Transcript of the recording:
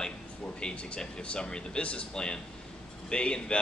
4-page executive summary of the business plan. They invest.